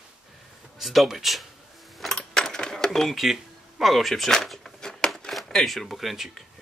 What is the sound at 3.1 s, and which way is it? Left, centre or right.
Drawer open or close, centre.